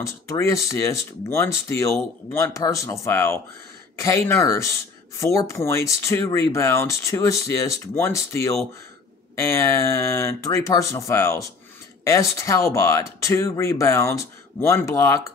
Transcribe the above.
3 assists, 1 steal, 1 personal foul. K. Nurse, 4 points, 2 rebounds, 2 assists, 1 steal, and 3 personal fouls. S. Talbot, 2 rebounds, 1 block,